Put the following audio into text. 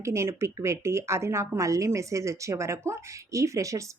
నేను పిక్ పెట్టి అది నాకు మళ్ళీ మెసేజ్ వచ్చే వరకు ఈ ఫ్రెషర్స్.